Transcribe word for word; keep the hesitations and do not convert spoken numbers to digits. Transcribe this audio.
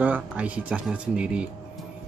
Ke I C casnya sendiri.